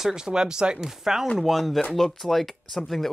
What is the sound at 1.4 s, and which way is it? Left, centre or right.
Speech, centre.